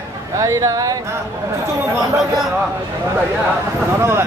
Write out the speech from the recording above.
Đây đi đây. Chú Trung nó đâu nhá? Nó đâu rồi?